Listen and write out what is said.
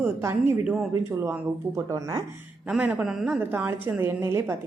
தண்ணி விடும் அப்படின்னு சொல்லுவாங்க உப்பு போட்டோன்னே. நம்ம என்ன பண்ணணும்னா அந்த தாளித்து அந்த எண்ணெயிலே.